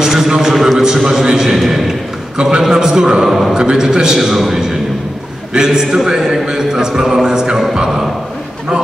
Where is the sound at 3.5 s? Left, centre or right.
Centre.